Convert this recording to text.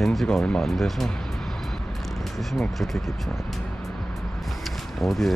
된 지가 얼마 안 돼서 수심은 그렇게 깊진 않네요. 어디에?